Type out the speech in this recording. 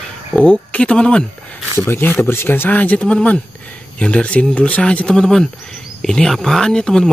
Oke teman-teman, sebaiknya kita bersihkan saja teman-teman. Yang dari sini dulu saja teman-teman. Ini apaan ya teman-teman?